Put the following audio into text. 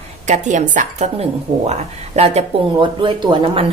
กระเทียมสับสักหนึ่งหัว เราจะปรุงรสด้วยตัวน้ำมัน